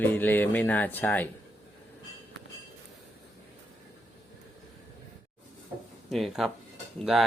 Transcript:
รีเลย์ไม่น่าใช่ นี่ครับได้